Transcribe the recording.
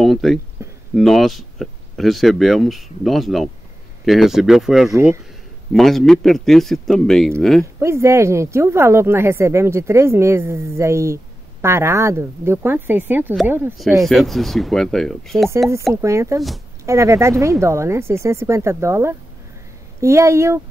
Ontem nós recebemos, nós não, quem recebeu foi a Jô, mas me pertence também, né? Pois é, gente, e o valor que nós recebemos de 3 meses aí parado, deu quanto? 600 euros? 650 euros. 650, na verdade vem em dólar, né? 650 dólares. E aí eu